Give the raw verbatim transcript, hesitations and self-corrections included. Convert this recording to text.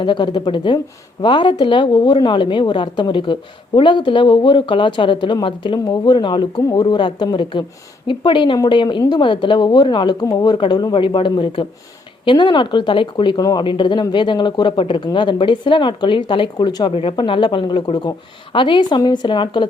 கருதப்படுது. வாரத்தில் ஒவ்வொரு நாளுமே ஒரு அர்த்தம் இருக்குது. உலகத்தில் ஒவ்வொரு கலாச்சாரத்திலும் மதத்திலும் ஒவ்வொரு நாளுக்கும் ஒரு ஒரு அர்த்தம் இருக்குது. இப்படி நம்முடைய இந்து மதத்தில் ஒவ்வொரு நாளுக்கும் ஒவ்வொரு கடவுளும் வழிபாடும் இருக்குது. எந்தெந்த நாட்கள் தலைக்கு குளிக்கணும் அப்படின்றது நம்ம வேதங்களை கூறப்பட்டிருக்குங்க. அதன்படி சில நாட்களில் தலைக்கு குளிச்சோம் அப்படின்றப்ப நல்ல பலன்களை கொடுக்கும். அதே சமயம் சில நாட்களை